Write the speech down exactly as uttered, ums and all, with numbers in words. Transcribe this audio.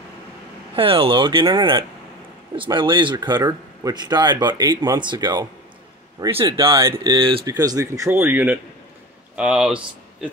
Hello again, Internet. Here's my laser cutter, which died about eight months ago. The reason it died is because the controller unit uh, was, it